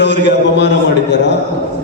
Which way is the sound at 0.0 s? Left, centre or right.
Left.